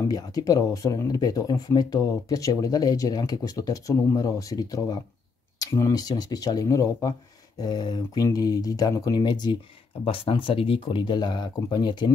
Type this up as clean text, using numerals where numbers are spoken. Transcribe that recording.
Cambiati, però sono, ripeto, è un fumetto piacevole da leggere. Anche questo terzo numero si ritrova in una missione speciale in Europa, quindi gli danno con i mezzi abbastanza ridicoli della compagnia.